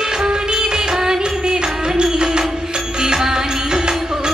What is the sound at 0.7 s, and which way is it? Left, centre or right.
Music, centre.